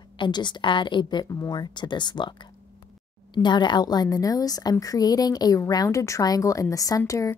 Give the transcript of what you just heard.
and just add a bit more to this look. Now to outline the nose, I'm creating a rounded triangle in the center.